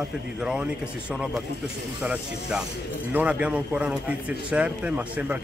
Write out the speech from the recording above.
Di droni che si sono abbattute su tutta la città. Non abbiamo ancora notizie certe, ma sembra